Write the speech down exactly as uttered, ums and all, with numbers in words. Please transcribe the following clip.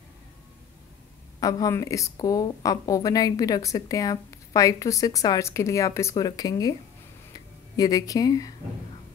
अब हम इसको आप ओवरनाइट भी रख सकते हैं, आप five to six hours के लिए आप इसको रखेंगे। ये देखें।